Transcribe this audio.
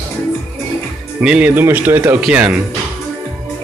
Нелли, я думаю, что это океан.